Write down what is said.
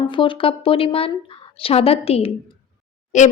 4 cup পরিমাণ সাদা তিল।